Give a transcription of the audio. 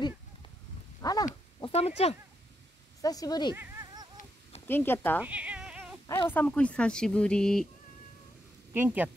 あら、おさむちゃん。久しぶり。元気やった？はい、おさむくん久しぶり。元気やっ